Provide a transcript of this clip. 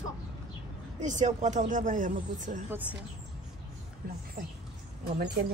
那小骨头他们怎么不吃？不吃，浪费。我们天天。